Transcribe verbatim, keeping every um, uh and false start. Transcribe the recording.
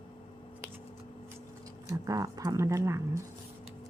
แล้วก็พับมาด้านหลัง